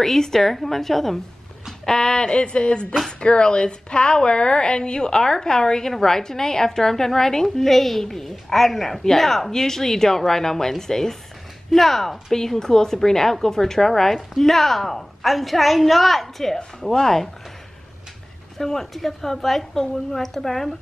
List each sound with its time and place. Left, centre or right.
0.0 s a woman's voice: centre
1.9 s a woman's voice: centre
18.6 s a woman's voice: centre